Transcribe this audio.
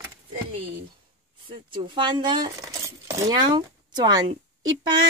这里是煮饭的，你要转一半。